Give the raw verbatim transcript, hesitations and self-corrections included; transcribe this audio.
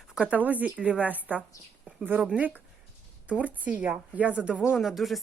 В каталозі Лівеста. Виробник Турція. Я задоволена дуже.